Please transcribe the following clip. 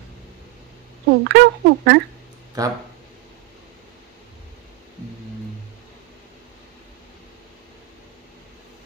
096นะ ครับ